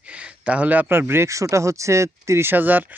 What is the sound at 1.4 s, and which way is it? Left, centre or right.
Speech, right.